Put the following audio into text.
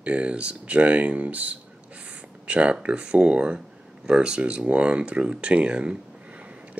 Is James chapter 4, verses 1 through 10.